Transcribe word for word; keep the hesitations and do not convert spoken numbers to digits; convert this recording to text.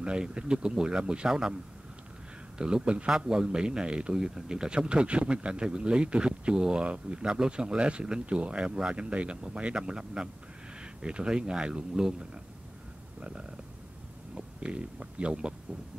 Đây ít nhất cũng mười lăm, mười sáu năm. Từ lúc bên Pháp qua bên Mỹ này, tôi hình như là sống thường xuyên bên cạnh thầy Vĩnh Lý, từ chùa Việt Nam Los Angeles đến chùa em ra đến đây gần mười mấy năm, mười lăm năm. Thì tôi thấy ngài luôn luôn là, là, là một cái mặc dầu một.